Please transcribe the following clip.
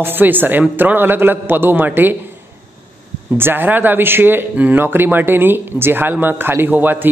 Professor એમ ત્રણ અલગ અલગ પદો માટે જાહેરાત આવી છે નોકરી માટેની, જે હાલમાં ખાલી હોવાથી.